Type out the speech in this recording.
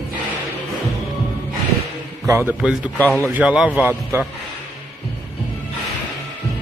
O carro depois do carro já lavado, tá?